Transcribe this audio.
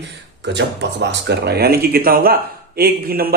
गजब बकवास कर रहा है, यानी कि कितना होगा, एक भी नंबर।